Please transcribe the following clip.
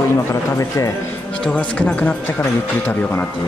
今から食べて、人が少なくなってからゆっくり食べようかなっていう。